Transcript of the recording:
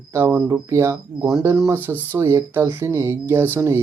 57 રૂપિયા, ગોંડલમાં 641થી 1100.